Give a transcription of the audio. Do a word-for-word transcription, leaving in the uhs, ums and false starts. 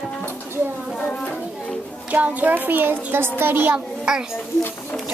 Geography is the study of Earth.